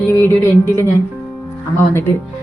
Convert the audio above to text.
ഈ വീഡിയോയുടെ എൻഡിൽ ഞാൻ അമ്മ വന്നിട്ട്